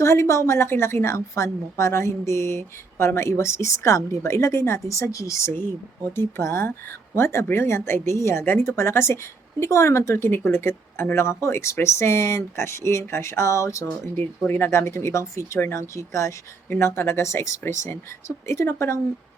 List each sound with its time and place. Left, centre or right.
0.0 s a woman's voice: left
14.2 s a woman's voice: left
16.7 s a woman's voice: left